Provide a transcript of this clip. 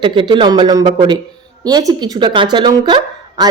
কেটে লম্বা লম্বা করে নিয়েছি, কিছুটা কাঁচা লঙ্কা। আর